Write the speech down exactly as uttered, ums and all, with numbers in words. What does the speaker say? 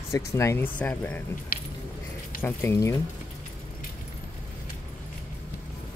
six ninety-seven. Something new.